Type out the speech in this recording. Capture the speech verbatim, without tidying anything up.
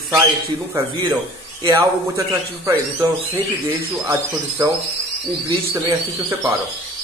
Site e nunca viram, é algo muito atrativo para eles. Então eu sempre deixo à disposição o blister também assim que eu separo.